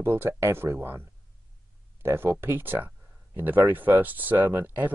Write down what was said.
To everyone. Therefore Peter, in the very first sermon ever